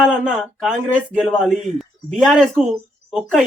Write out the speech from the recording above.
కాంగ్రెస్ గెలవాలి. బీఆర్ఎస్ కు ఒక్క